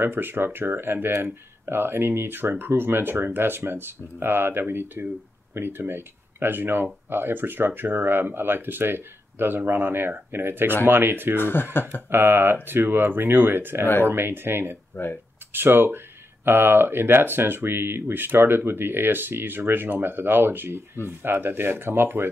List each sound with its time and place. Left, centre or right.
0.0 s speech: right
11.3 s speech: left
12.1 s speech: right